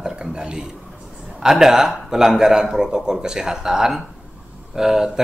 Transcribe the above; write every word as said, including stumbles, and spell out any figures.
Terkendali. Ada pelanggaran protokol kesehatan eh,